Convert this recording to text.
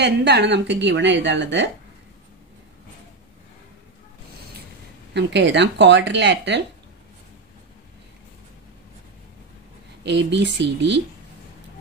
എന്താണ് നമുക്ക് ഗിവൺ എഴുതാനുള്ളത്? നമുക്ക് എഴുതാം ക്വാഡ്രിലാറ്ററൽ ABCD.